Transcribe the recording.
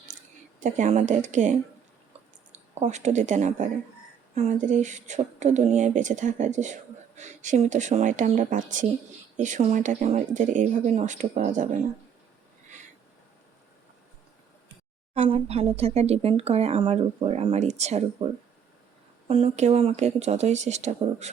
তাকে আমাদেরকে কষ্ট দিতে না পারে। আমাদের এই ছোট্ট দুনিয়ায় বেঁচে থাকার যে সীমিত সময়টা আমরা পাচ্ছি, এই সময়টাকে আমাদের এইভাবে নষ্ট করা যাবে না। আমার ভালো থাকা ডিপেন্ড করে আমার উপর, আমার ইচ্ছার উপর। অন্য কেউ আমাকে যতই চেষ্টা করুক।